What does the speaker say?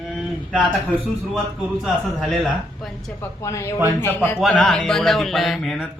तर आता खयसून सुरुवात करूचा असं झालेला. पंचपक्वान एवढी मेहनत पंच पकवान हा आणि एवढा बनवलंय. दीपाली मेहनत.